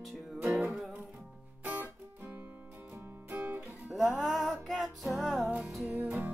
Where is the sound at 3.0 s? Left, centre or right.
Right.